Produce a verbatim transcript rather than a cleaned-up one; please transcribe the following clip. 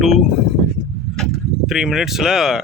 Two three மினிட்ஸில்.